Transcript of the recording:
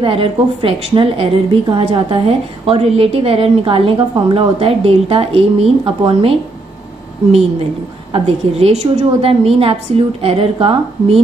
Error को fractional error भी कहा जाता है और रिलेटिव एरर निकालने का फॉर्मूला होता है delta A mean upon में मीन वैल्यू। अब देखिए रेशियो जो होता है mean absolute error का मीन।